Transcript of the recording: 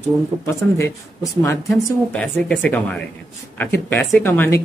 जो उनको पसंद है, उस माध्यम से वो पैसे कैसे कमा रहे हैं। आखिर पैसे कमाने।